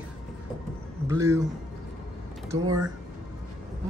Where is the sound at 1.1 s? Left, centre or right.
Centre.